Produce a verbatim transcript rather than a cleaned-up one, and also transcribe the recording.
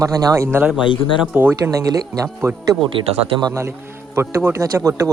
പറഞ്ഞാൽ ഞാൻ ഇന്നലെ വൈകുന്നേരം പോയിട്ടുണ്ടെങ്കിൽ ഞാൻ പെട്ട് പോട്ടി കേട്ടോ. സത്യം പറഞ്ഞാൽ പെട്ട് പോട്ടിന്ന് വെച്ചാൽ പെട്ട്.